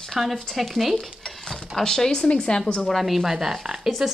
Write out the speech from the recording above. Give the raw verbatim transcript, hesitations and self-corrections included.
kind of technique. I'll show you some examples of what I mean by that. It's a